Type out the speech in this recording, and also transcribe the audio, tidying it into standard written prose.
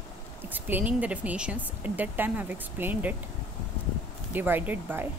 Explaining the definitions, at that time I have explained it, divided by.